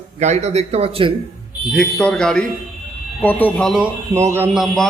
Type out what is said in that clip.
গাড়িটা দেখতে পাচ্ছেন, ভেক্টর গাড়ি, কত ভালো, নওগাঁর নাম্বার।